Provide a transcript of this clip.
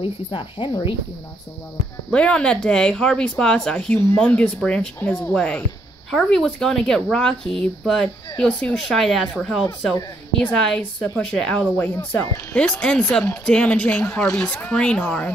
At least he's not Henry, even though I still love him. Later on that day, Harvey spots a humongous branch in his way. Harvey was going to get Rocky, but he was too shy to ask for help, so he decides to push it out of the way himself. This ends up damaging Harvey's crane arm.